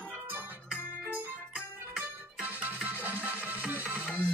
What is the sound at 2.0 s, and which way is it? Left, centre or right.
Music, right.